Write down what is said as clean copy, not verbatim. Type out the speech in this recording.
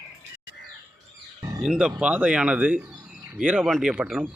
இந்த பாதையானது வீரபாண்டியப்பட்டினம்.